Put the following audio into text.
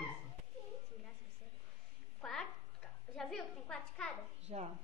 Sem graça você. Quatro. Já viu que tem quatro de cada? Já.